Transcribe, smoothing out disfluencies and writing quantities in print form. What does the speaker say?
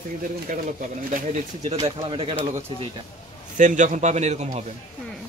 কিন্তু এরকম ক্যাটালগ পাবেন, আমি দেখাই দিচ্ছি, যেটা দেখালাম এটা ক্যাটালগ হচ্ছে যে এটা সেম যখন পাবেন এরকম হবে।